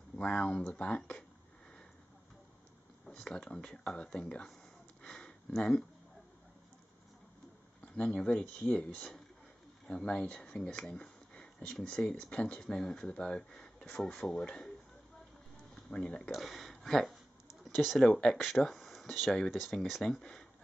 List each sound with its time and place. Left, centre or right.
0.1 s speech: centre
3.1 s speech: centre
5.0 s a sound: centre
7.8 s speech: centre
15.7 s speech: centre
16.3 s speech: centre